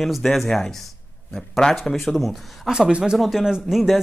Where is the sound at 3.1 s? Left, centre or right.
Centre.